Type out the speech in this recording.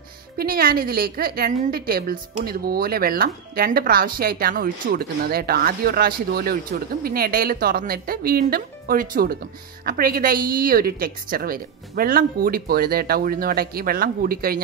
പിന്നെ ഞാനിതിലേക്ക് 2 table spoon ഇതുപോലെ വെള്ളം 2 പ്രാവശ്യമായിട്ടാണ് ഒഴിച്ചു കൊടുക്കുന്നത് കേട്ടോ. ആദ്യം ഒരു പ്രാവശ്യം ഇതുപോലെ ഒഴിച്ചു കൊടുക്കും, പിന്നെ ഇടയിൽ തുറന്നിട്ട് വീണ്ടും ഒഴിച്ചു കൊടുക്കും. അപ്പോഴേക്ക് ഇതാ ഈ ഒരു ടെക്സ്ചർ വരും. വെള്ളം കൂടിപ്പോരുത് കേട്ടോ ഉഴുന്നുവടയ്ക്ക്. വെള്ളം കൂടിക്കഴിഞ്ഞാൽ